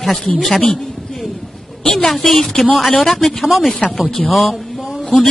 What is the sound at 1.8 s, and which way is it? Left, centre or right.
A woman's voice, centre.